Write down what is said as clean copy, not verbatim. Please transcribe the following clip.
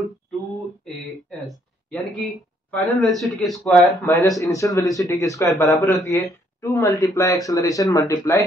2as, यानी कि final velocity के square minus initial velocity के स्क्वायर बराबर होती है 2 multiply acceleration multiply.